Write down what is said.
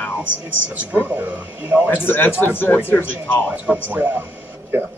It's brutal. You know, that's seriously tall. That's a good point, though. Yeah.